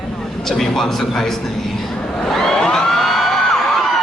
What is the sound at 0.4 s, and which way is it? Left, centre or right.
Speech, centre.